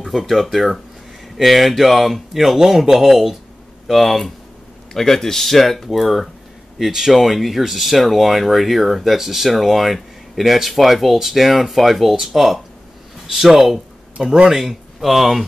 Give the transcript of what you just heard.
Hooked up there. And, you know, lo and behold, I got this set where it's showing, here's the center line right here. That's the center line, and that's 5 volts down, 5 volts up. So I'm running